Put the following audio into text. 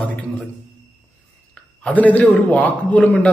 സാധിക്കുന്നത്? അതിനെതിരെ ഒരു വാക്ക് പോലും മിണ്ടാൻ.